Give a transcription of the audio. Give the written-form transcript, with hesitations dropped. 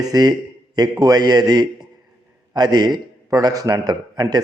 ఎక్కువ అయ్యేది అది ప్రొడక్షన్ అంటారు. అంటే.